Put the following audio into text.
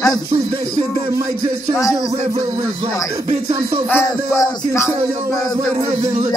The truth, that shit that might just change your reverence life. Bitch, I'm so fly that I can tell your ass what heaven looks.